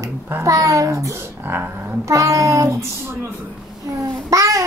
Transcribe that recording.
パンチ。アンパンチ。パン。